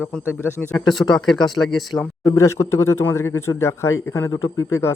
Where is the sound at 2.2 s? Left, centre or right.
Left.